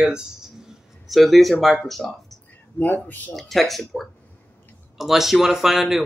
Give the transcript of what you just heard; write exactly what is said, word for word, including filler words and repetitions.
So these are Microsoft. Microsoft. Tech support. Unless you want to find a new